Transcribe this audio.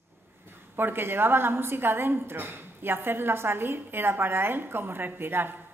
Porque llevaba la música dentro y hacerla salir era para él como respirar.